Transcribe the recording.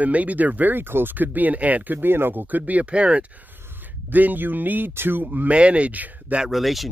And maybe they're very close, could be an aunt, could be an uncle, could be a parent. Then you need to manage that relationship.